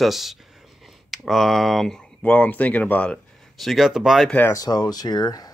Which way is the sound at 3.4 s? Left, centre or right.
Centre.